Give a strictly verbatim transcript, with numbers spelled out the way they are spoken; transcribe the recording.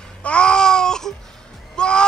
Oh!